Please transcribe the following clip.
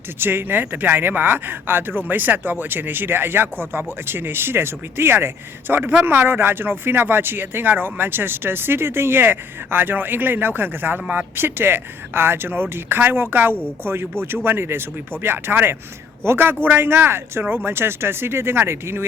တစ်ချိန်နဲ့တပြိုင်တည်းမှာသူတို့မိတ်ဆက်သွားဖို့အခြေအနေရှိတယ်အရက်ခေါ်သွားဖို့အခြေအနေရှိတယ်ဆိုပြီးသိရတယ်ဆိုတော့တစ်ဖက်မှာတော့ဒါကျွန်တော် Fenerbahce အသင်းကတော့ Manchester City အသင်းရဲ့ကျွန်တော်အင်္ဂလိပ်နောက်ခံကစားသမားဖြစ်တဲ့ကျွန်တော်တို့ဒီ Kyle Walker ကိုခေါ်ယူဖို့ကြိုးပမ်းနေတယ်ဆိုပြီးဖော်ပြထားတယ်။ Walker ကိုယ်တိုင်ကကျွန်တော်တို့ Manchester City အသင်းကနေဒီနွေ